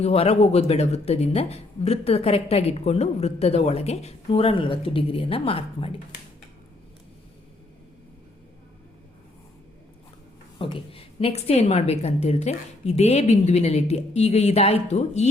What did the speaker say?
ಹೊರಗೆ ಹೋಗೋದು ಬೇಡ ವೃತ್ತದಿಂದ, ವೃತ್ತ ಕರೆಕ್ಟಾಗಿ ಇಟ್ಕೊಂಡು ವೃತ್ತದ ಒಳಗೆ 140 ಡಿಗ್ರಿಯನ್ನು ಮಾರ್ಕ್ ಮಾಡಿ. ಓಕೆ, ನೆಕ್ಸ್ಟ್ ಏನು ಮಾಡಬೇಕಂತ ಹೇಳಿದ್ರೆ ಇದೇ ಬಿಂದುವಿನಲ್ಲಿ ಈಗ ಇದಾಯಿತು. ಈ